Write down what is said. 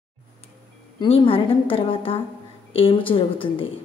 నీ మరణం తర్వాత ఏమి జరుగుతుంది?